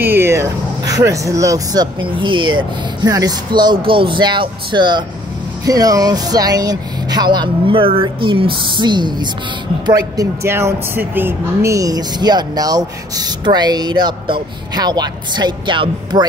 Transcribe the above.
Yeah, Crazy Lokes up in here. Now this flow goes out to, you know what I'm saying, how I murder MCs, break them down to the knees, you know, straight up though, how I take out, break.